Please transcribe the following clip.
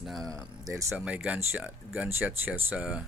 Na dahil sa may gunshot siya sa